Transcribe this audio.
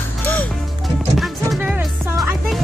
I'm so nervous. So I think.